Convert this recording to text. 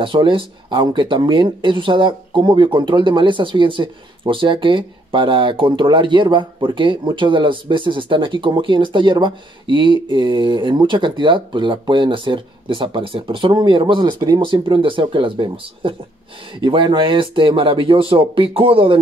Girasoles, aunque también es usada como biocontrol de malezas, fíjense, o sea que para controlar hierba, porque muchas de las veces están aquí como aquí en esta hierba y en mucha cantidad pues la pueden hacer desaparecer. Pero son muy hermosas, les pedimos siempre un deseo que las vemos. Y bueno, este maravilloso picudo de